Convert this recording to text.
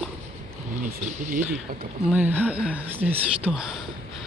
Иди, иди, пока. Мы здесь что?